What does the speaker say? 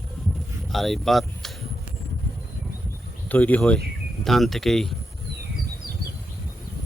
আর এই ভাত তৈরি হয় ধান থেকেই।